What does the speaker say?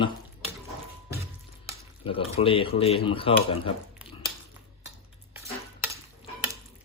เนาะ แล้วก็โคเล่โคเล่ให้มันเข้ากันครับ